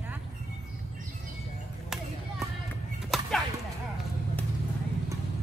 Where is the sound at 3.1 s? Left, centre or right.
Centre.